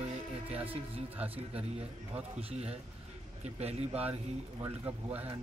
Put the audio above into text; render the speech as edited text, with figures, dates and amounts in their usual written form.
ऐतिहासिक जीत हासिल करी है। बहुत खुशी है कि पहली बार ही वर्ल्ड कप हुआ है।